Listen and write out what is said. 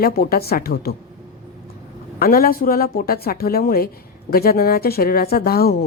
पोटात साठवतो. अनलासुराला पोटात साठवल्यामुळे गजाननाच्या शरीराचा दाह होऊ.